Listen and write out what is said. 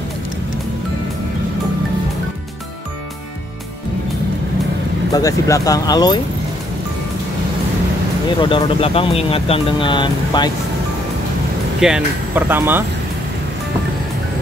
Bagasi belakang alloy. Ini roda-roda belakang mengingatkan dengan Pikes Gen pertama.